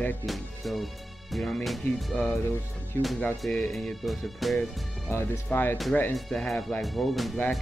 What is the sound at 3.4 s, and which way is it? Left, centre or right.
Speech, centre.